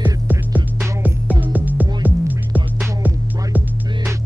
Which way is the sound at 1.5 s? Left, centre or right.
Right.